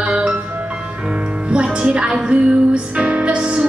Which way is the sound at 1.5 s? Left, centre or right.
Right.